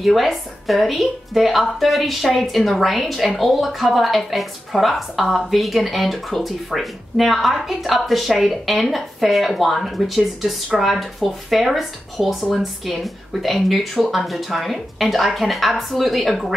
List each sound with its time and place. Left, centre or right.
0.0 s a woman's voice: centre